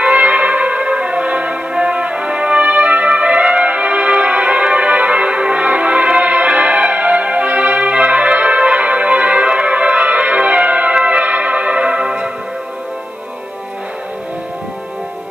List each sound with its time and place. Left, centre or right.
0.0 s music: right